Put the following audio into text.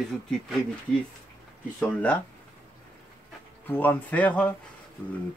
Des outils primitifs qui sont là pour en faire.